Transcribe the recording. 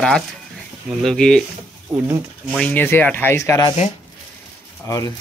रात, मतलब कि उर्दू महीने से 28 का रात है। और।